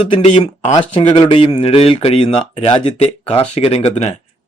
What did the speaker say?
ത്തിന്റെയും ആശങ്കകളുടെയും നിഴലിൽ കഴിയുന്ന രാജ്യത്തെ കാർഷിക രംഗത്തിന്.